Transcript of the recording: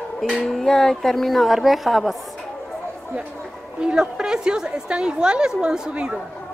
Y ya terminó arveja, habas. Ya. ¿Y los precios están iguales o han subido?